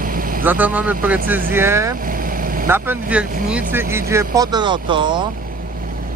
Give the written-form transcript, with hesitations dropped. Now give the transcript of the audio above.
Za to mamy precyzję. Napęd wiertnicy idzie pod roto.